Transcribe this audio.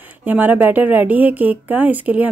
ये हमारा batter ready है केक का। इसके लिए।